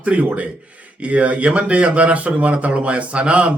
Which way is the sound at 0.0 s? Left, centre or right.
Right.